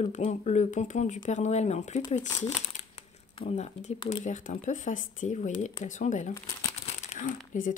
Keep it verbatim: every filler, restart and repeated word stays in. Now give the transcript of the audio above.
Le, le pompon du Père Noël, mais en plus petit. On a des boules vertes un peu fastées, vous voyez, elles sont belles. Hein. Les